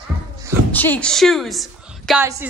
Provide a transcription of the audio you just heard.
Jake, shoes. Guys,